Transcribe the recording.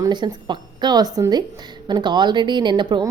Nominations పక్కా వస్తుంది. మనకు already నిన్న ప్రోమో.